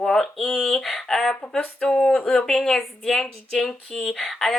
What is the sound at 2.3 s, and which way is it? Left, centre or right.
A woman's voice, centre.